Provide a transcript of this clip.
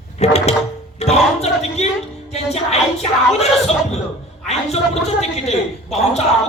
भाऊंचं ticket त्यांच्या आईच्या अगोदर संपलं. आईचं पुढचं तिकीट आहे, भाऊंचं.